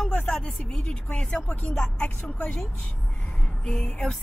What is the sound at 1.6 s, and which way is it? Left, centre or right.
Speech, centre.